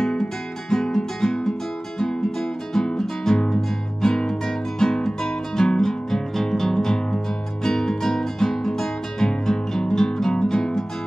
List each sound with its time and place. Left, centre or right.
0.0 s music: centre